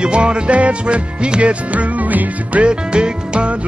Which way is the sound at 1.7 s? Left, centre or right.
Right.